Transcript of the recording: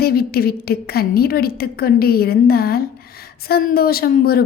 விட்டு விட்டு கண்ணீர் வடித்து கொண்டு இருந்தால் சந்தோஷம் ஒரு.